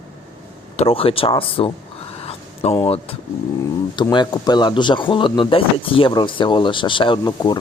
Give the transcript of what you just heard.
Трохи часу. От. Тому я купила, дуже холодно, 10 євро всього лише, ще одну куртку.